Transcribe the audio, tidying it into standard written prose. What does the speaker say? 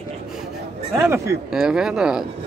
É, meu filho? É verdade.